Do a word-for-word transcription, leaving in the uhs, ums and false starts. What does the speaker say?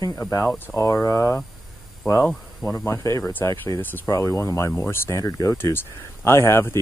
About our, uh, well, one of my favorites actually. This is probably one of my more standard go-tos. I have the